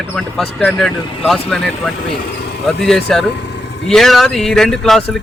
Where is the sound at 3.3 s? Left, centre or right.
Left.